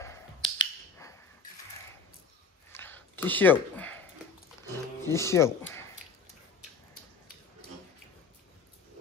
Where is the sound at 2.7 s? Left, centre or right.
Centre.